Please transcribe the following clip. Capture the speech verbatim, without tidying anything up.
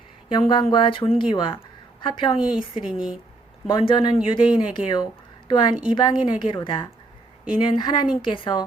영광과 존귀와 화평이 있으리니 먼저는 유대인에게요 또한 이방인에게로다. 이는 하나님께서.